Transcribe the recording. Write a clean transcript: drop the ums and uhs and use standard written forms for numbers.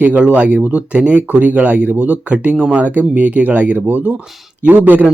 ಆಗಿರ್ಬೋದು, ತೆನೆ ಕುರಿಗಳಾಗಿರ್ಬೋದು, ಕಟಿಂಗ್ ಮಾಡೋಕ್ಕೆ ಮೇಕೆಗಳಾಗಿರ್ಬೋದು, ಇವು ಬೇಕಾದ್ರೆ.